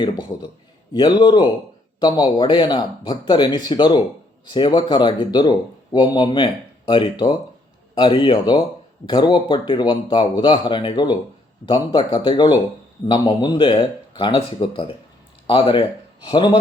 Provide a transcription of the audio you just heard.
ಇರಬಹುದು. ಎಲ್ಲರೂ ತಮ್ಮ ಒಡೆಯನ ಭಕ್ತರೆನಿಸಿದರೂ, ಸೇವಕರಾಗಿದ್ದರೂ ಒಮ್ಮೊಮ್ಮೆ ಅರಿತೋ ಅರಿಯದೋ ಗರ್ವಪಟ್ಟಿರುವಂಥ ಉದಾಹರಣೆಗಳು, ದಂತಕಥೆಗಳು ನಮ್ಮ ಮುಂದೆ ಕಾಣಸಿಗುತ್ತದೆ. ಆದರೆ ಹನುಮಂತ.